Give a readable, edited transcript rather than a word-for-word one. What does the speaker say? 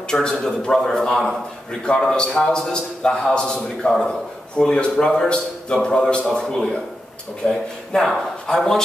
Turns into the brother of Ana. Ricardo's houses, the houses of Ricardo. Julia's brothers, the brothers of Julia. Okay? Now, I want